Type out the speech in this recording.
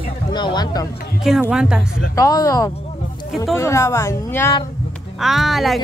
No aguanto. ¿Qué no aguantas? Todo. ¿Qué todo? Me quiero ir a bañar. Ah, la